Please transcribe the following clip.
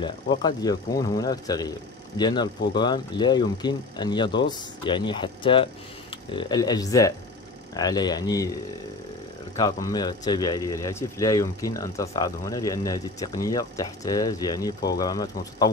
لا، وقد يكون هناك تغيير، لأن ال programme لا يمكن أن يدرس يعني حتى الأجزاء على يعني ال carte mère التابعة للهاتف لا يمكن أن تصعد هنا، لأن هذه التقنية تحتاج يعني بروغرامات متطورة.